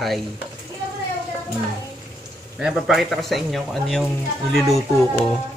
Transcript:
Kaya papakita ko sa inyo kung ano yung niluluto ko.